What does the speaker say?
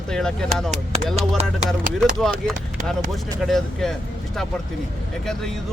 ಅಂತ ಹೇಳೋಕ್ಕೆ ನಾನು ಎಲ್ಲ ಹೋರಾಟಗಾರರ ವಿರುದ್ಧವಾಗಿ ನಾನು ಘೋಷಣೆ ಕಡೆಯೋದಕ್ಕೆ ಇಷ್ಟಪಡ್ತೀನಿ. ಯಾಕೆಂದರೆ ಇದು.